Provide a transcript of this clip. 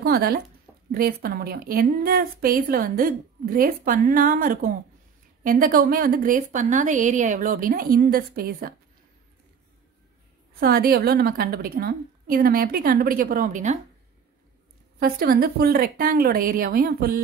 அதால் கிரேஸ் பண்ண முடியும். எந்த ஸ்பேஸில் வந்து கிரேஸ் பண்ணாமல் இருக்கும், எந்த கவுமே வந்து கிரேஸ் பண்ணாத ஏரியா எவ்வளோ அப்படின்னா இந்த ஸ்பேஸை. ஸோ அது எவ்வளோ நம்ம கண்டுபிடிக்கணும். இது நம்ம எப்படி கண்டுபிடிக்க போகிறோம் அப்படின்னா, ஃபஸ்ட்டு வந்து ஃபுல் ரெக்டாங்கிளோட ஏரியாவையும் ஃபுல்